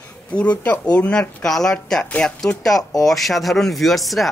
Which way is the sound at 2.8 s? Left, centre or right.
Left.